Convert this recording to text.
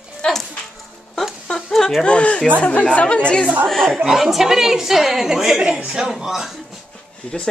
Yeah, everyone's stealing the knife Someone's used technique. Intimidation. Waiting, come on. Did you just say